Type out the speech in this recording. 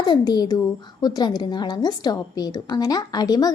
അതെന്ത് ചെയ്തു? ഉത്രം തിരുനാളങ്ങ് സ്റ്റോപ്പ് ചെയ്തു. അങ്ങനെ അടിമ.